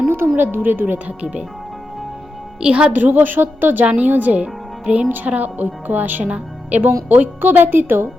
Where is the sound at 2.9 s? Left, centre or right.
Right.